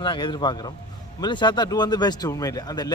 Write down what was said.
நாங்கள் எதிர்பார்க்குறோம். உண்மையிலே சாத்தா 2 வந்து பெஸ்ட் உண்மையிலே. அந்த.